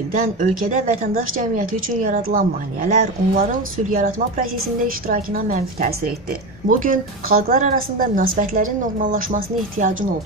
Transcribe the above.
İldən ölkədə vətəndaş cəmiyyəti üçün yaradılan maneələr onların sülh yaratma prosesində iştirakına mənfi təsir etdi. Bu gün xalqlar arasında münasibətlərin normallaşmasına ehtiyacın olduğu.